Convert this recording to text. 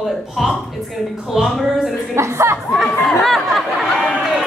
It pop, it's going to be kilometers, and it's going to be sexy.